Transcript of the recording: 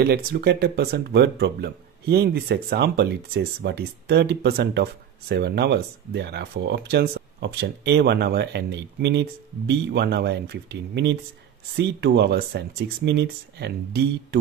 Let's look at a percent word problem. Here in this example, it says what is 30% of 7 hours. There are four options. Option A 1 hour and 8 minutes, B 1 hour and 15 minutes, C 2 hours and 6 minutes, and D 2